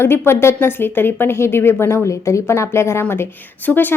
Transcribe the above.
अगदी पद्धत नसली तरी पण हे दिवे बनवले तरी पण आपल्या घरामध्ये सुख.